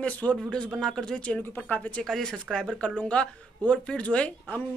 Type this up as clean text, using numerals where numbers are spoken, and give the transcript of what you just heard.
मैं short videos बनाकर जो है चैनल के ऊपर काफ़ी अच्छे खासे सब्सक्राइबर कर लूँगा और फिर जो है हम।